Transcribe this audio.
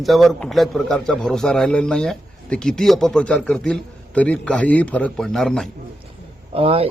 त्यांच्यावर कुठल्याच प्रकारचा भरोसा राहिलेला नाही आहे. ते किती अपप्रचार करतील तरी काहीही फरक पडणार नाही.